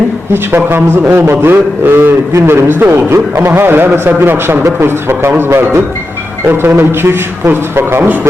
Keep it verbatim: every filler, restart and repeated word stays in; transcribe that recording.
Hiç vakamızın olmadığı e, günlerimizde oldu. Ama hala mesela dün akşam da pozitif vakamız vardı. Ortalama iki üç pozitif vakamız.